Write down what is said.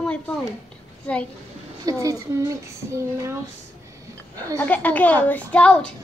My phone. It's like, what's this Mickey Mouse? Okay, let's start.